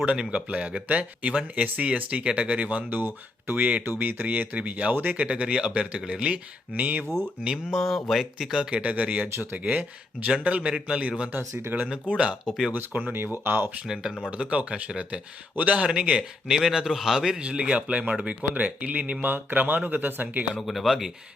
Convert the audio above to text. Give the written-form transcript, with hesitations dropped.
ಕೂಡ ನಿಮ್ಗೆ ಅಪ್ಲೈ ಆಗುತ್ತೆ. ಇವನ್ SC, ST category 1, 2A, 2B, 3A, 3B ಯಾವುದೇ ಕೆಟಗರಿಯ ಅಭ್ಯರ್ಥಿಗಳಿರಲಿ, ನೀವು ನಿಮ್ಮ ವೈಯಕ್ತಿಕ ಕೆಟಗರಿಯ ಜೊತೆಗೆ ಜನರಲ್ ಮೆರಿಟ್ನಲ್ಲಿ ಇರುವಂತಹ ಸೀಟ್ಗಳನ್ನು ಕೂಡ ಉಪಯೋಗಿಸಿಕೊಂಡು ನೀವು ಆ ಆಪ್ಷನ್ ಎಂಟರ್ ಮಾಡೋದಕ್ಕೆ ಅವಕಾಶ ಇರುತ್ತೆ. ಉದಾಹರಣೆಗೆ ನೀವೇನಾದರೂ ಹಾವೇರಿ ಜಿಲ್ಲೆಗೆ ಅಪ್ಲೈ ಮಾಡಬೇಕು ಅಂದ್ರೆ, ಇಲ್ಲಿ ನಿಮ್ಮ ಕ್ರಮಾನುಗತ ಸಂಖ್ಯೆಗೆ ಅನುಗುಣವಾಗಿ.